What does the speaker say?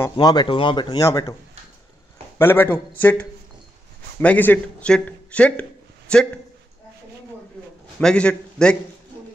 वहाँ बैठो, वहाँ बैठो, यहाँ बैठो, पहले बैठो। Sit Maggie, sit sit sit sit Maggie sit. देख।